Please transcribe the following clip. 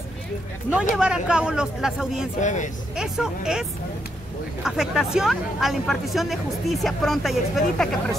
No llevar a cabo las audiencias. Eso es afectación a la impartición de justicia pronta y expedita que